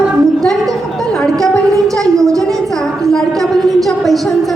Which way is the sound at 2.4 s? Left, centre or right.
Centre.